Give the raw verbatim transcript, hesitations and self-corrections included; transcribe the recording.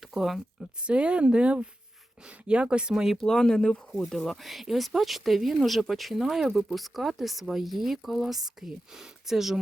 Це не якось в мої плани не входило. І ось бачите, він уже починає випускати свої колоски. Це ж у